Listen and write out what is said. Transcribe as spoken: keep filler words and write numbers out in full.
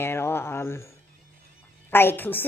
Um, I consider.